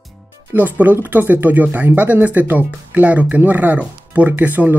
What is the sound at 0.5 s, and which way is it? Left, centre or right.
Speech, right.